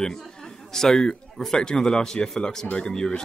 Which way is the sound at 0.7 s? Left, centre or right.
Centre.